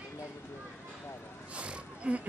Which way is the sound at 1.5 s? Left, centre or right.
Right.